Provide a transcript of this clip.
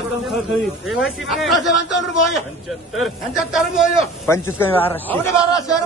1155 रुपये. 75 रुपये. 25 कमी 1200. 1175.